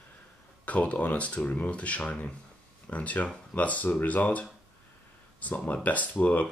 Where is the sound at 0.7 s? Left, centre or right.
Left.